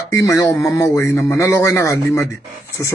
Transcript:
I maɲɔxunma n ma wɔyɛnyi na ma, na lɔxɔɛ naxa lima de.